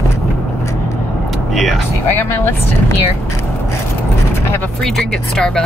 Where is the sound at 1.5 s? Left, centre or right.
Centre.